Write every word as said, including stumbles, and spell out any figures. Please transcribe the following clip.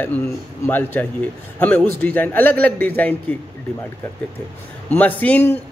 माल चाहिए, हमें उस डिज़ाइन, अलग अलग डिज़ाइन की डिमांड करते थे। मशीन।